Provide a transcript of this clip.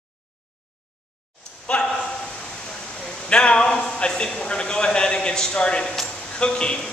But now I think we're going to go ahead and get started cooking.